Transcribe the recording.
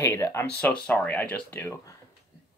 Hate it. I'm so sorry. I just do.